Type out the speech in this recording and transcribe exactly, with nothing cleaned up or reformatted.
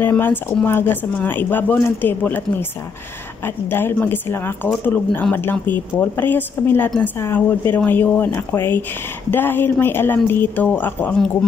Naman sa umaga sa mga ibabaw ng table at mesa. At dahil mag-isa lang ako, tulog na ang madlang people. Parehas kami lahat ng sahod. Pero ngayon, ako ay dahil may alam dito, ako ang